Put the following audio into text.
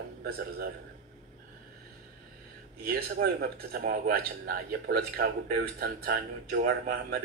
በዝርዝር። የሰብአዊ መብት ተሟጋችና የፖለቲካ ጉዳዮች ተንታኙ ጀዋር መሐመድ።